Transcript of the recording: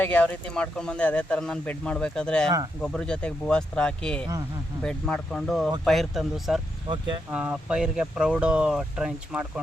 ಯಾವ ರೀತಿ ಮಾಡ್ಕೊಂಡ್ ಬಂದೆ, ಅದೇ ಥರ ನಾನು ಬೆಡ್ ಮಾಡಬೇಕಾದ್ರೆ ಗೊಬ್ಬರ ಜೊತೆಗೆ ಭೂವಾಸ್ತ್ರ ಹಾಕಿ ಬೆಡ್ ಮಾಡ್ಕೊಂಡು ಪೈರ್ ತಂದು ಸರ್. ಪೈರ್ಗೆ ಪ್ರೌಡು ಟ್ರೆಂಚ್ ಮಾಡ್ಕೊಂಡು.